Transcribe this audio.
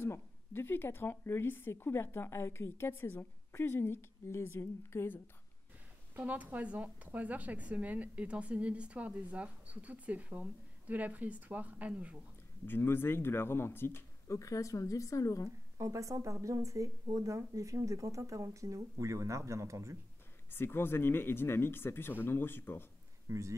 Depuis 4 ans, le lycée Coubertin a accueilli 4 saisons, plus uniques les unes que les autres. Pendant 3 ans, 3 heures chaque semaine est enseignée l'histoire des arts sous toutes ses formes, de la préhistoire à nos jours. D'une mosaïque de la Rome antique aux créations d'Yves Saint-Laurent, en passant par Beyoncé, Rodin, les films de Quentin Tarantino ou Léonard bien entendu. Ces cours animés et dynamiques s'appuient sur de nombreux supports. Musique,